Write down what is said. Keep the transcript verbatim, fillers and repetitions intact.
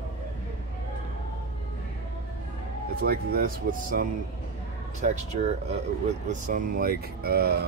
It's like this with some texture, uh, with, with some like, uh,